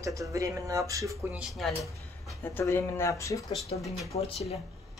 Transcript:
Эту временную обшивку не сняли. Это временная обшивка, чтобы не портили.